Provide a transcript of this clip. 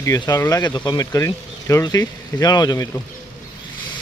Video સારો લાગે તો કમેન્ટ કરીને જરૂરથી જણાવજો મિત્રો.